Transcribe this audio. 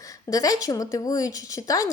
До речі, мотивуючи читання.